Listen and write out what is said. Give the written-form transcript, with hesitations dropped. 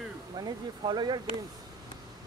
Manish ji, follow your dreams.